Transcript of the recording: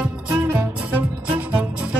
(no speech)